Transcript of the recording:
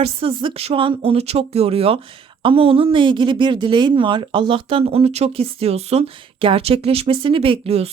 Kararsızlık şu an onu çok yoruyor. Ama onunla ilgili bir dileğin var. Allah'tan onu çok istiyorsun. Gerçekleşmesini bekliyorsun.